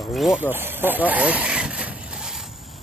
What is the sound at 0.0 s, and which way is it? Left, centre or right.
Speech, centre.